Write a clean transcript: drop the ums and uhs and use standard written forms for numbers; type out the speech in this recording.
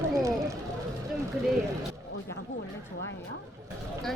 좀 그래요. 야구 원래 좋아해요?